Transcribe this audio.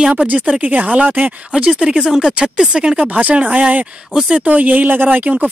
यहाँ पर जिस तरीके के हालात हैं और जिस तरीके से उनका 36 सेकंड का भाषण आया है, उससे तो यही लग रहा है कि उनको।